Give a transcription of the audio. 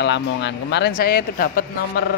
Lamongan. Kemarin saya itu dapat nomor